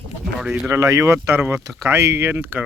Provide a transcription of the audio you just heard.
ನೋಡಿ, ಇದರಲ್ಲಿ 50-60 ಕಾಯಿಗೆ.